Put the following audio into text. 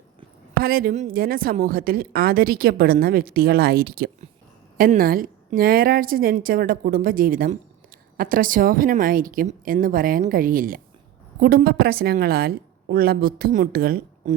പലരും ജനസമൂഹത്തിൽ ആദരിക്കപ്പെടുന്ന വ്യക്തികളായിരിക്കും. എന്നാൽ ഞായറാഴ്ച ജനിച്ചവരുടെ കുടുംബജീവിതം അത്ര ശോഭനമായിരിക്കും എന്ന് പറയാൻ കഴിയില്ല. കുടുംബ പ്രശ്നങ്ങളാൽ ഉള്ള ബുദ്ധിമുട്ടുകൾ.